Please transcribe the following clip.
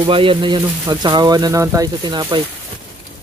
Kababayan na yan, oh. Magsawa na naman tayo sa tinapay.